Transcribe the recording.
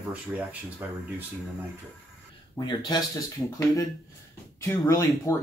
Adverse reactions by reducing the nitric. When your test is concluded, two really important